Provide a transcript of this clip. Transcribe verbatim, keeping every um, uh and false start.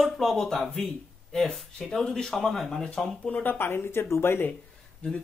প্লবতা V F সেটাও যদি সমান হয়, মানে সম্পূর্ণটা পানির নিচে ডুবাইলে যদি।